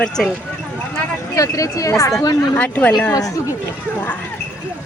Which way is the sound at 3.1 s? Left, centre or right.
Left.